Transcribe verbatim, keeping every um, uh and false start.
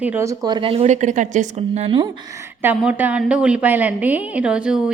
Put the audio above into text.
ఈరోజు కూరగాయలు కూడా ఇక్కడ కట్ చేసుకుంటున్నాను. టమోటా అండ్ ఉల్లిపాయలు అండి ఈరోజు.